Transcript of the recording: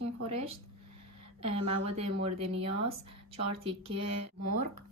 این خورشت. مواد مورد نیاز: 4 تیکه مرغ.